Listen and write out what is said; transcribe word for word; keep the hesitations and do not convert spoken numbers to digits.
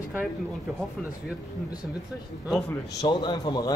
Und wir hoffen, es wird ein bisschen witzig. Ne? Hoffentlich. Schaut einfach mal rein.